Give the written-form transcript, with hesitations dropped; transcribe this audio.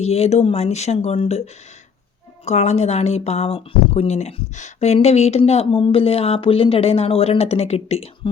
ഏതോ മനുഷ്യൻ കൊണ്ട് കളഞ്ഞതാണ് ഈ പാവം കുഞ്ഞിനെ. അപ്പോൾ എന്റെ വീട്ടിന്റെ മുമ്പിൽ ആ പുല്ലിന്റെ ഇടയിൽ നിന്നാണ് ഒരെണ്ണത്തിനെ കിട്ടി.